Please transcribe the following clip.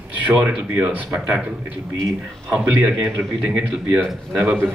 Sure, it will be a spectacle. It will be, humbly again repeating it, will be a never before.